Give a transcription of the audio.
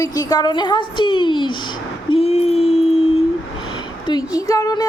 তুই কি কারণে হাসছিস? তুই কি কারণে?